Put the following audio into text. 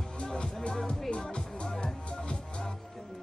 La metto su Facebook.